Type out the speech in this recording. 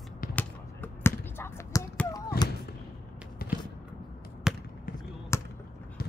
니 자꾸 뱉어.